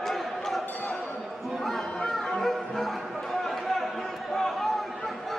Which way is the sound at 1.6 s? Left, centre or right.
Centre.